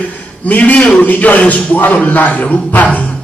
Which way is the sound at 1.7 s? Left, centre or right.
Left.